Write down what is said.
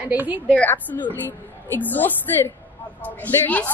And Daisy, they're absolutely exhausted. They're